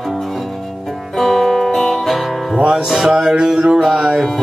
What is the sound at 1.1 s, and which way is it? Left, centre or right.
Music, centre.